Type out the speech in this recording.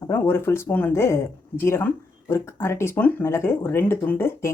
அப்புறம் ஒரு full spoon வந்து ஜீரகம், ஒரு அரை டீஸ்பூன் மிளகு, ஒரு 2 துண்டு தேங்காய்.